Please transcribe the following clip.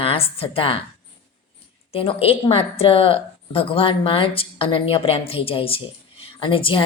નાશ થતાં તેનો એકમાત્ર ભગવાનમાં જ અનન્ય પ્રેમ થઈ જાય છે. અને જ્યારે